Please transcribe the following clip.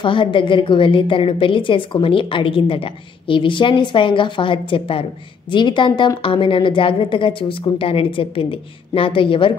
ఫహద్ దగ్గరకు వెళ్లి తనను పెళ్లి చేసుకోమని అడిగిందట. ఈ విషయాన్ని స్వయంగా ఫహద్ చెప్పారు. జీవితాంతం ఆమె నన్ను జాగ్రత్తగా చూసుకుంటానని చెప్పింది. నాతో ఎవరు